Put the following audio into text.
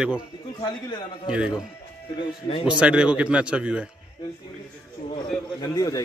देखो, ये देखो उस साइड देखो कितना अच्छा व्यू है। गंदी हो जाएगी।